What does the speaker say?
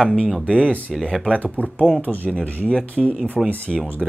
Caminho desse, ele é repleto por pontos de energia que influenciam os